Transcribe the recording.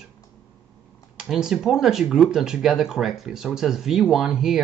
And it's important that you group them together correctly. So it says V1 here.